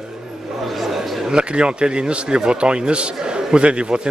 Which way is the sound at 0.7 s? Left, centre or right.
Centre.